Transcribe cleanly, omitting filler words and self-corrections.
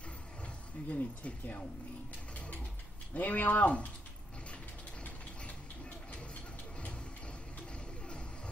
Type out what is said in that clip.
You're gonna take out me. Leave me alone.